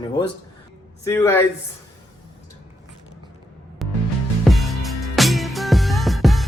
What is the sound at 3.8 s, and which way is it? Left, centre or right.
Music, centre.